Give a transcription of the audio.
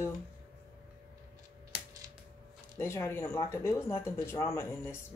They tried to get him locked up. It was nothing but drama in this.